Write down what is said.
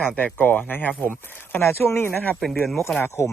การแตกกอนะครับผมขณะช่วงนี้นะครับเป็นเดือนมกราคม